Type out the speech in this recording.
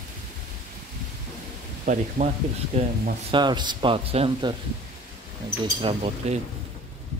Парикмахерская, массаж, спа-центр. Здесь работает.